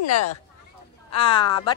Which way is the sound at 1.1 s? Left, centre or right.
Centre.